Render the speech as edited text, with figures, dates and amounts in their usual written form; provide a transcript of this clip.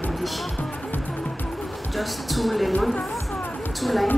Dish. Just 2 lemons, 2 limes.